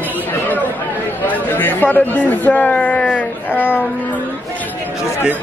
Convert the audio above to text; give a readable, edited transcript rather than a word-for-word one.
For the dessert, Cheesecake.